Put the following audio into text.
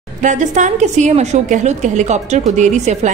राजस्थान के सीएम अशोक गहलोत के हेलीकॉप्टर को देरी से।